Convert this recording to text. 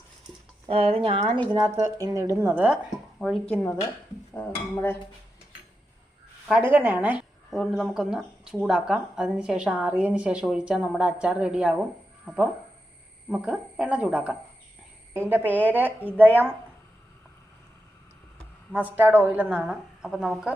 അതായത് ഞാൻ ഇതിനകത്ത് ഇന്നിടുന്നത്, ഒഴിക്കുന്നത് നമ്മുടെ കടുകെണ്ണയാണേ. അതുകൊണ്ട് നമുക്കൊന്ന് ചൂടാക്കാം. അതിന് ശേഷം ആറിയതിന് ശേഷം ഒഴിച്ചാൽ നമ്മുടെ അച്ചാർ റെഡിയാകും. അപ്പം നമുക്ക് എണ്ണ ചൂടാക്കാം. ഇതിന്റെ പേര് ഇദയം മസ്റ്റാർഡ് ഓയിൽ എന്നാണ്. അപ്പം നമുക്ക്